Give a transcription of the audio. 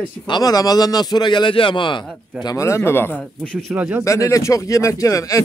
Ama Ramazan'dan sonra geleceğim ha. Cemal emmi bak. Kuş uçuracağız. Ben öyle çok yemek yemem. Et.